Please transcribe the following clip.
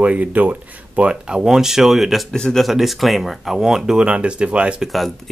Way you do it. But I won't show you this. This is just a disclaimer. I won't do it on this device because